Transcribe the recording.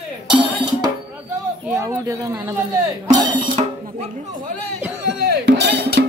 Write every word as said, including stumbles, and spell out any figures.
ಯಾವ ವಿಡಿಯೋದಾಗ ನಾನು ಬಂದಿದ್ದೆ. ಹೊಲೆ ಇಲ್ಲದೆ.